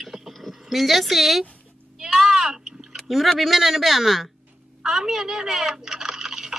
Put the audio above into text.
Biin Jesi? Ya. Imi rua biin-mean ne'ebé, amá? Ami ne'e ne'e.